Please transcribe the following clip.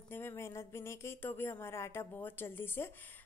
में मेहनत भी नहीं की तो भी हमारा आटा बहुत जल्दी से।